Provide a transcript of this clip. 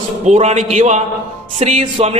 પૌરાણિક એવા શ્રી સ્વામી.